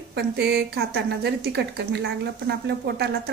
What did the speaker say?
पण ते खाताना जरी तिखट कमी लागलं पण आपल्या पोटाला.